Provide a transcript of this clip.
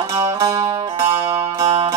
(no speech)